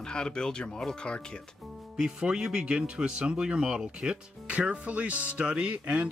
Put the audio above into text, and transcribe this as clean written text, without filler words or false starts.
On how to build your model car kit. Before you begin to assemble your model kit, carefully study and